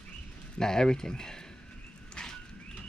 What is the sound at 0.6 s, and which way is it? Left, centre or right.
Speech, centre.